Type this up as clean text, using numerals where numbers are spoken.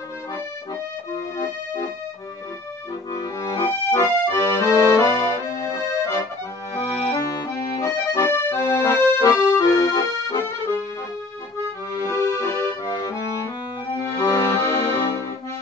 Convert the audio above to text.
(no speech)